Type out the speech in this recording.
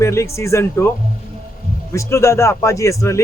League season 2 Vishnudada ಅಪ್ಪಾಜಿ ಹೆಸರಲ್ಲಿ.